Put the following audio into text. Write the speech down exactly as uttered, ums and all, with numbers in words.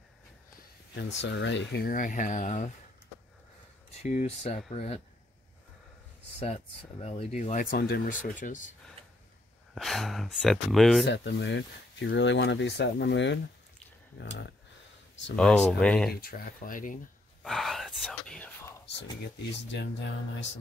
And so right here I have two separate sets of L E D lights on dimmer switches. Set the mood. Set the mood. If you really want to be setting the mood, got some nice L E Oh, man. D track lighting. Oh, that's so beautiful. So you get these dimmed down nice and